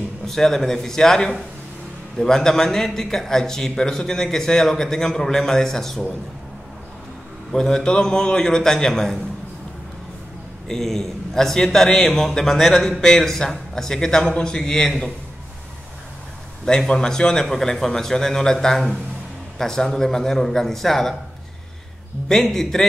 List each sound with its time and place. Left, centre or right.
0.3 s a man's voice: centre
7.5 s a man's voice: centre
10.7 s a man's voice: centre
16.6 s a man's voice: centre
22.3 s a man's voice: centre